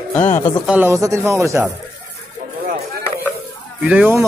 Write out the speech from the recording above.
Ha, qiziqqanlar bo'lsa telefon qilishadi. Uyda yo'qmi?